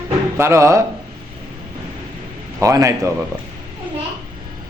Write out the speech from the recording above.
পারো? হয় নাই তো বাবা।